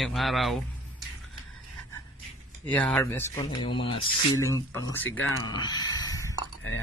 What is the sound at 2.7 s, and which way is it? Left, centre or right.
Speech, centre.